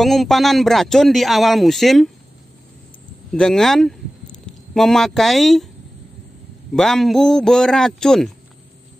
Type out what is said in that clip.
Pengumpanan beracun di awal musim dengan memakai bambu beracun.